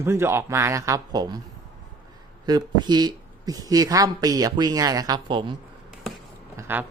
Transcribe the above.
เพิ่งจะออกมานะครับผม คือพีข้ามปีอ่ะพูดง่ายๆนะครับผม นะครับ